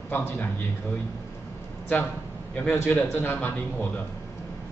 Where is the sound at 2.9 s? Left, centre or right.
Centre.